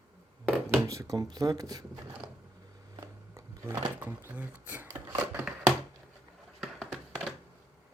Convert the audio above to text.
Подивимося комплект. Комплект, комплект.